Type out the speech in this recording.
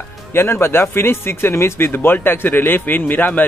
என்னன்னு பார்த்தா finish 6 enemies with bolt action relief in Miramar.